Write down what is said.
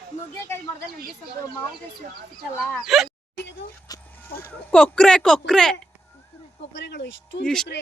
ನುಗ್ಗೆಕಾಯಿ ಮರದಲ್ಲಿ ನುಗ್ಗೆ ಸೊಪ್ಪು, ಮಾವಿನಕಾಯಿ ಸೊಪ್ಪು ಸಿಕ್ಕಲ್ಲ. ಕೊಕ್ರೆ ಕೊಕ್ರೆ. ಕೊಕ್ಕರೆಗಳು ಇಷ್ಟು.